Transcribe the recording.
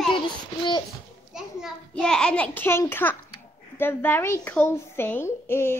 Do the splits. Yeah, and it can cut. The very cool thing is.